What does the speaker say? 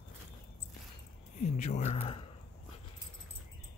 Enjoy her.